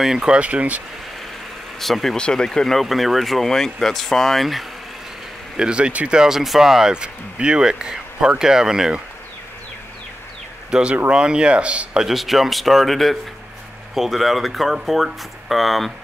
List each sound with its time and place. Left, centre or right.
0.0 s speech: centre
0.4 s speech: right
1.8 s speech: centre
5.6 s speech: centre
10.7 s speech: centre
12.0 s speech: centre